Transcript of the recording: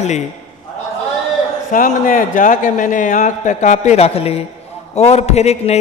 ली, सामने जाके मैंने आंख पे कापी रख ली और फिर एक नई।